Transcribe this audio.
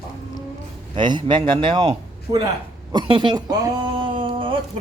เฮ้ยแบ่งกันเด้อเฮา พูดอ่ะ ป๊อด